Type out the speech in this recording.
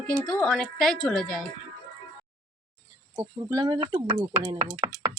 কিন্তু অনেকটাই চলে যায়। কর্পূরগুলো আমি একটু গুঁড়ো করে নেব।